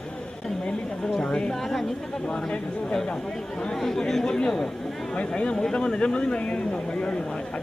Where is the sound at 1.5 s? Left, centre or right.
Centre.